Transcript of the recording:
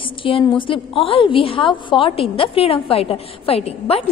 Christian, Muslim, all we have fought in the freedom fighting. But